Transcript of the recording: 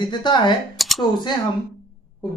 है तो उसे हम।